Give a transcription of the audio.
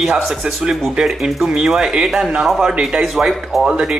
We have successfully booted into MIUI 8 and none of our data is wiped. All the data